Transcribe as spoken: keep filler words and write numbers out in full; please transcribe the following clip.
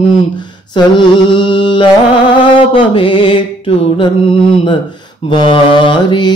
സല്ലാപമേറ്റുണർന്ന വാരി.